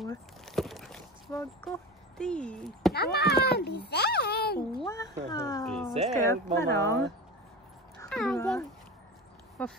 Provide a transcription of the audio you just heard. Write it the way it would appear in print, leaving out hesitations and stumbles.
Vad gott det. Mamma, present! Wow! Ska jag öppna dem? Vad